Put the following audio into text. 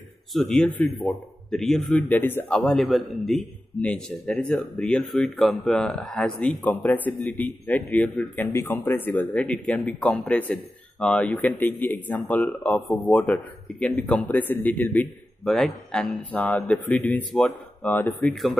So real fluid what? The real fluid that is available in the nature. That is a real fluid has the compressibility, right? Real fluid can be compressible, right? It can be compressed. You can take the example of water. It can be compressed a little bit, right? And the fluid means what? The fluid